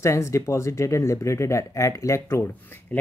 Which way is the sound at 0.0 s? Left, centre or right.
Left.